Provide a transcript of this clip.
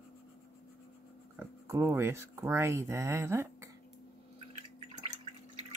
A glorious grey there, look.